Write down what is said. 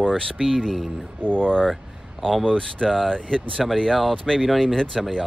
Or speeding, or almost hitting somebody else. Maybe you don't even hit somebody else.